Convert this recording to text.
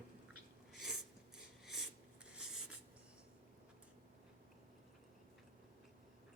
(no speech)